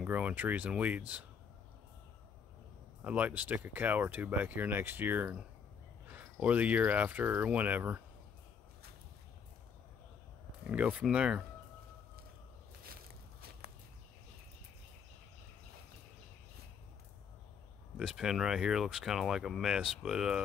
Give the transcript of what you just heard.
Growing trees and weeds. I'd like to stick a cow or two back here next year, or the year after, or whenever, and go from there. This pen right here looks kind of like a mess, but